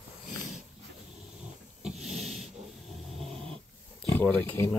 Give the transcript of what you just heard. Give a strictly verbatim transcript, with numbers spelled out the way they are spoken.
That's what I came